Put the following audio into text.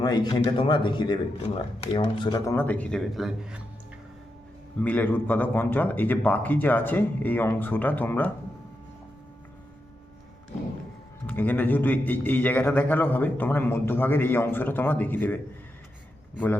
এইখানটা তোমরা দেখিয়ে দেবে, তোমরা এই অংশটা তোমরা দেখিয়ে দেবে। তাহলে মিলেট উৎপাদক অঞ্চল, এই যে বাকি যে আছে এই অংশটা তোমরা এখানটা যেহেতু এই জায়গাটা দেখালেও হবে, তোমরা মধ্যভাগের এই অংশটা তোমরা দেখিয়ে দেবে। গোলা।